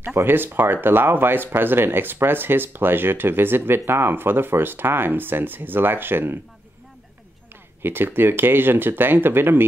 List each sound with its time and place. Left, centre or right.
0.0 s speech: right
7.8 s speech: right